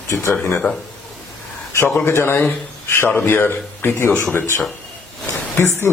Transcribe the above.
চিত্রাভিনেতা। সকলকে জানাই শারদীয়ার প্রীতি ও শুভেচ্ছা। পিসি।